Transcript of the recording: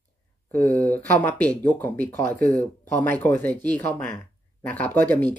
คือเข้ามาเปลี่ยนยุคของ Bitcoin คือพอ MicroStrategy เข้ามานะครับ ก็จะมี